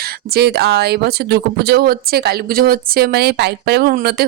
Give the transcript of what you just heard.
যে এবছর দুর্গাপুজোও হচ্ছে, কালী পুজো হচ্ছে, মানে পাইকপাড়া উন্নতি।